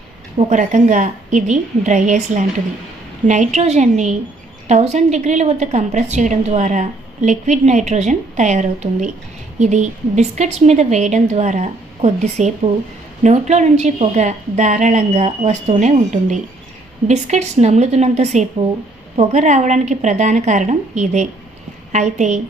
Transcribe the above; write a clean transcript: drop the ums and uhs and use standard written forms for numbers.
ఒక రకంగా ఇది డ్రై ఐస్ లాంటిది. నైట్రోజన్ని 1000 డిగ్రీల వద్ద కంప్రెస్ చేయడం ద్వారా లిక్విడ్ నైట్రోజన్ తయారవుతుంది. ఇది బిస్కెట్స్ మీద వేయడం ద్వారా కొద్దిసేపు నోట్లో నుంచి పొగ ధారాళంగా వస్తూనే ఉంటుంది. బిస్కెట్స్ నములుతున్నంతసేపు పొగ రావడానికి ప్రధాన కారణం ఇదే. అయితే.